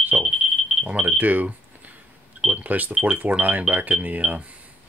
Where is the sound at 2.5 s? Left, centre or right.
Right.